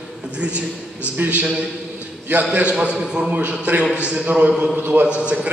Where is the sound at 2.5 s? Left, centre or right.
Right.